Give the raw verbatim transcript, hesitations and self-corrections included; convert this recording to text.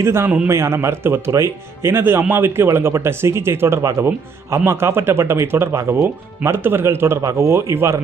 இதுதான் உண்மையான மருத்துவத்துறை. எனது அம்மாவிற்கு வழங்கப்பட்ட சிகிச்சை தொடர்பாகவும் அம்மா காப்பாற்றப்பட்டமை தொடர்பாகவோ மருத்துவர்கள் தொடர்பாகவோ இவ்வாறு.